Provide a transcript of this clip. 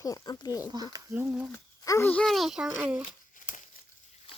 เอาไปเลี้ยง ลงลง เอาให้เฮาแหน่สองอัน